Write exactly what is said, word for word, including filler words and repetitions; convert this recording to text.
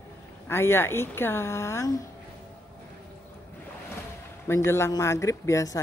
Ayah Ikang. Menjelang maghrib biasa.